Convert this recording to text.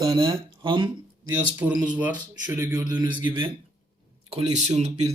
Tane ham diasporumuz var. Şöyle gördüğünüz gibi koleksiyonluk bir.